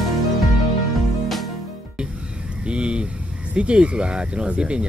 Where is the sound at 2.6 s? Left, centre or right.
Right.